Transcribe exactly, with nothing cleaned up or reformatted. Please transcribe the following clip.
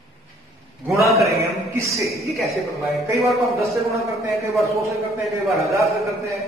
गुणा करेंगे हम किससे, ये कैसे पता है? कई बार तो हम दस से गुणा करते हैं, कई बार सौ से करते हैं, कई बार हजार से करते हैं।